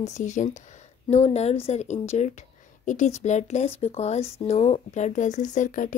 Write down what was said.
Incision. No nerves are injured. It is bloodless because no blood vessels are cut.